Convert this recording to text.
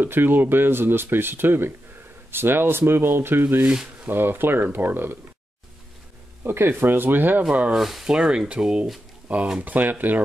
Put two little bends in this piece of tubing. So now let's move on to the flaring part of it. Okay friends, we have our flaring tool clamped in our